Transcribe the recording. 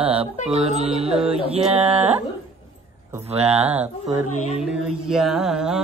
ಪೊರ್ಲುಯಾ ವಾ ಪೊರ್ಲುಯಾ.